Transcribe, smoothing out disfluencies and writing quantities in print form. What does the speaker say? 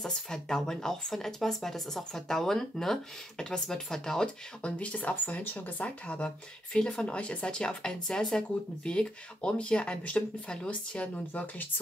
Das Verdauen auch von etwas, weil das ist auch Verdauen, ne? Etwas wird verdaut. Und wie ich das auch vorhin schon gesagt habe, viele von euch, ihr seid hier auf einem sehr, sehr guten Weg, um hier einen bestimmten Verlust hier nun wirklich zu